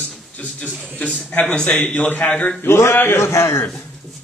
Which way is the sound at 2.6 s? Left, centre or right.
Left.